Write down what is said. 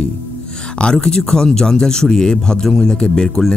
আরও কিছুক্ষণ জঞ্জাল সরিয়ে ভদ্রমহিলাকে বের করলেন।